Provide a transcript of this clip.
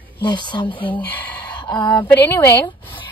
Left something. But anyway,